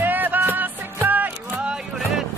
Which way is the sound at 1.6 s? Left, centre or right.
Centre.